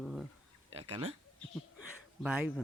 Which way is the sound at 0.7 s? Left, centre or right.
Centre.